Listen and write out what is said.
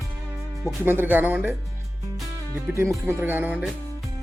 ముఖ్యమంత్రి కానివ్వండి, డిప్యూటీ ముఖ్యమంత్రి కానివ్వండి,